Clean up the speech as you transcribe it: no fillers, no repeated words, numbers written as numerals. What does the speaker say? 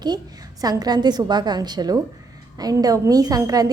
సంక్రాంతి శుభాకాంక్షలు. అండ్ మీ సంక్రాంతి.